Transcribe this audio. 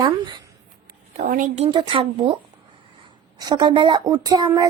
তো অনেকদিন তো থাকবো। সকালবেলা উঠে আমরা।